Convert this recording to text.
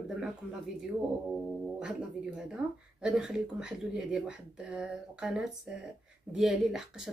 نبدا معكم la vidéo، وهاد la vidéo هذا غادي نخلي لكم واحد le lien ديال واحد القناة ديالي، لحقاش.